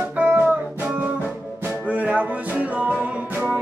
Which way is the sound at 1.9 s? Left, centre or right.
Right.